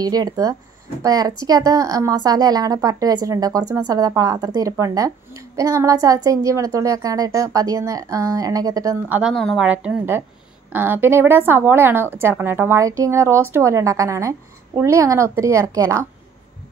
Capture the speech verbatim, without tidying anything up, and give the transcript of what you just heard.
Video എടുത്തത്. അപ്പോൾ ഇറച്ചിക്കകത്ത് മസാല എല്ലാം കൂടെ പരട്ടി വെച്ചിട്ടുണ്ട്. കുറച്ച് മസാല പാത്രത്തിൽ ഇരിപ്പുണ്ട്. പിന്നെ നമ്മൾ ആ ചതച്ച ഇഞ്ചിയും വെളുത്തുള്ളിയൊക്കെ കൂടെ ഇട്ട് പതിയൊന്ന് എണ്ണയ്ക്കകത്തിട്ട് അതാന്ന് തോന്നുന്നു വഴറ്റുന്നുണ്ട്. പിന്നെ ഇവിടെ സവോളയാണ് ചേർക്കണത് കേട്ടോ. വഴറ്റി ഇങ്ങനെ റോസ്റ്റ് പോലെ ഉണ്ടാക്കാനാണ്. ഉള്ളി അങ്ങനെ ഒത്തിരി ചേർക്കുകയില്ല.